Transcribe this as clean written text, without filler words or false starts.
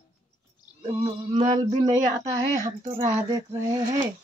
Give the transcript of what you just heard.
नल भी नहीं आता है, हम तो राह देख रहे हैं।